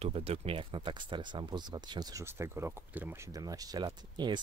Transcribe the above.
Według mnie, jak na tak stary samochód z 2006 roku, który ma 17 lat, nie jest.